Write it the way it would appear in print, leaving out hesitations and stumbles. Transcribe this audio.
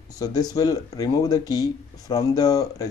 So this will remove the key from the